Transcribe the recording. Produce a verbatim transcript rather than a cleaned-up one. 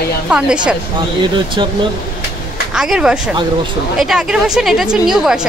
Foundation. আর এটা হচ্ছে আপনার আগের ভার্সন। আগের বছর। এটা আগের ভার্সন, এটা হচ্ছে নিউ ভার্সন।